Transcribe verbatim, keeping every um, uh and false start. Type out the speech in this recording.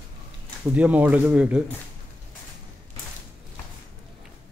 പുതിയ മോഡൽ വീട്.